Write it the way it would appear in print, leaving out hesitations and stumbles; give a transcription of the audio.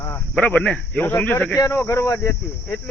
બરાબર ને? એવું સમજી શકે. નો કરવા દેતી. એટલું.